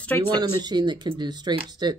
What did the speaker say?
You want a machine that can do straight stitch.